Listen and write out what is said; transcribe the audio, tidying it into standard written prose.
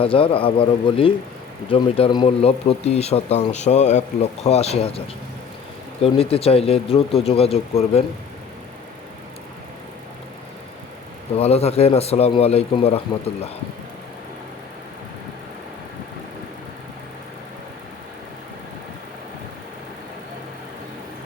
হাজার। আবারও বলি, জমিটার মূল্য প্রতি শতাংশ 1,80,000। কেউ নিতে চাইলে দ্রুত যোগাযোগ করবেন। তো ভালো থাকেন, আসসালামু আলাইকুম রহমতুল্লাহ।